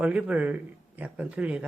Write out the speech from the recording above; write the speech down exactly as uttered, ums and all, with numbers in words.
올리브를 약간 둘리가.